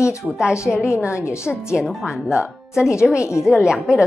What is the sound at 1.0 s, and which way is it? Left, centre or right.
Speech, left.